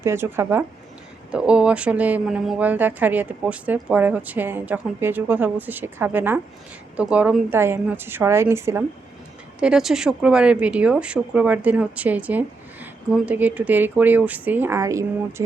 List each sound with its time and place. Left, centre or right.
0.0 s speech: centre